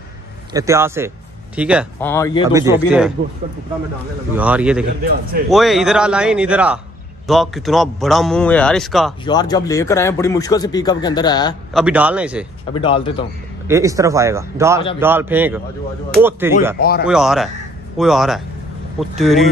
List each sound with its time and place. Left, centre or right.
0.5 s a man's voice: centre
2.0 s a man's voice: centre
2.5 s a man's voice: centre
4.4 s a man's voice: centre
9.2 s a man's voice: centre
11.7 s a man's voice: centre
12.7 s a man's voice: centre
13.7 s a man's voice: centre